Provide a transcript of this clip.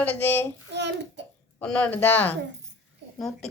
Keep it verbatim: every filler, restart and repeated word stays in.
உன்னோடது உன்னோடதா? நூற்றி.